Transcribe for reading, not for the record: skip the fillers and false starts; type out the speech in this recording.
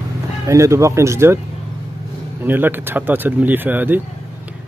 يعني هادو باقيين جداد، يعني لا كتحطات هاد المليفه هادي.